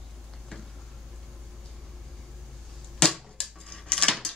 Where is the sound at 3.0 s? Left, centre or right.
Centre.